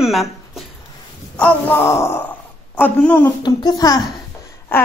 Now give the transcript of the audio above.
Mi? Allah! Adını unuttum kız. Ha.